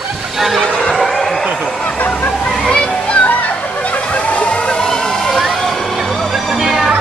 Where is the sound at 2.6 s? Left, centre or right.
Left.